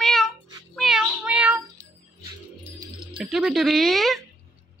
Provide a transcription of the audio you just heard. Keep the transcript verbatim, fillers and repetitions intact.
मिठी बेटी रे।